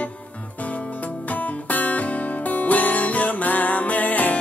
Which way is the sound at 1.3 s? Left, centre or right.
Left.